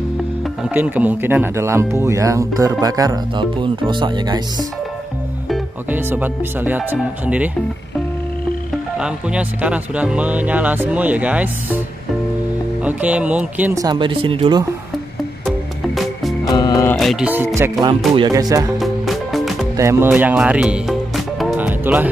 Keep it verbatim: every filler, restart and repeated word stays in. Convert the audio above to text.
Mungkin kemungkinan ada lampu yang terbakar ataupun rusak ya guys. Oke, sobat bisa lihat sendiri. Lampunya sekarang sudah menyala semua ya guys. Oke, mungkin sampai di sini dulu uh, edisi cek lampu ya guys ya. Tema yang lari. Nah, itulah.